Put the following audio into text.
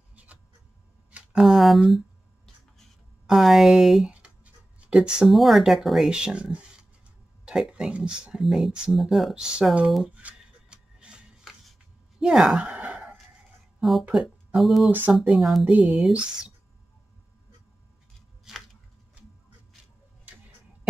I did some more decoration type things. I made some of those. So yeah, I'll put a little something on these.